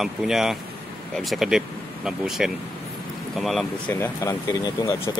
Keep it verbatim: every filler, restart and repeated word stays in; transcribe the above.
Lampunya nggak bisa kedip, lampu sen, terutama lampu sen ya, kanan kirinya itu nggak bisa.